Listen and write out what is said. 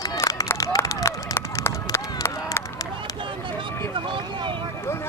Welcome. They helped you the whole game.